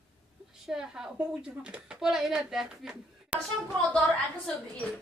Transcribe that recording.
Shaaxa uu jiro walaa inaad daafin. $5,000 aan kasoo bixiyey.